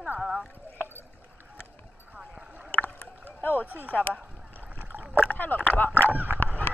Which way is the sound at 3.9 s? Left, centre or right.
Left.